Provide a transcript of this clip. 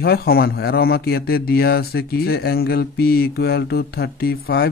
হয়? সমান হয়। আৰু আমাক ইয়াতে দিয়া আছে কি? Angle P equal to 35।